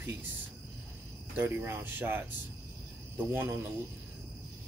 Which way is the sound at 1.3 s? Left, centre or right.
Right.